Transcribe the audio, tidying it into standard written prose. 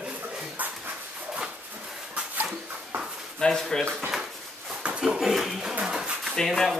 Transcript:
Nice, Chris. Stay in that.